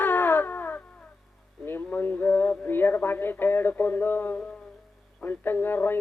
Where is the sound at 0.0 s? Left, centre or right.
Left.